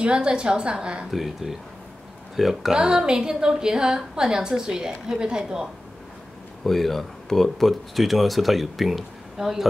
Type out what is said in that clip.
喜欢在桥上啊。对对，它要干。然后他每天都给他换两次水嘞，会不会太多？会啦，不过最重要是他有病。然后有。